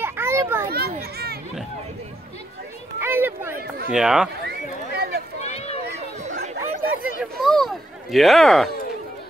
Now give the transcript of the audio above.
Everybody. Everybody. Yeah. And this is more. Yeah.